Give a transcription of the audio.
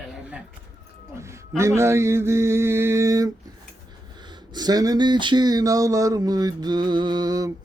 Bileydim senin için ağlar mıydım?